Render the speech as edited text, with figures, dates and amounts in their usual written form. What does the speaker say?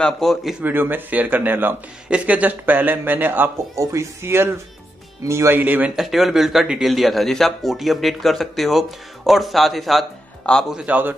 आपको इस वीडियो में शेयर करने वाला हूँ। इसके जस्ट पहले मैंने आपको official MIUI 11 stable build का डिटेल दिया था, जिसे आप OTA update कर सकते हो और साथ ही साथ आप उसे चाहो तो।